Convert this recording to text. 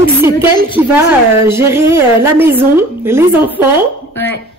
C'est elle qui va gérer la maison, les enfants. Ouais.